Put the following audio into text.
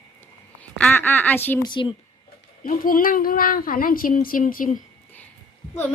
ชิมชิม น้องภูมินั่งข้างล่างค่ะ นั่งชิมชิมชิม